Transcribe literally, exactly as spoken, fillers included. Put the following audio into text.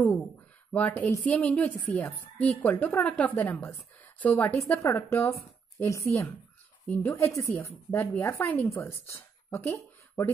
Prove what? L C M into H C F equal to product of the numbers. So what is the product of L C M into H C F that we are finding first? Okay. What is